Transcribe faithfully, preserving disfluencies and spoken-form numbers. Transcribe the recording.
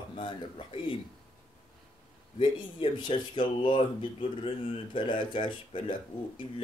Bismillahirrahmanirrahim. Ve in yemseskallahu bidurrin felâ kâşife lehu illa.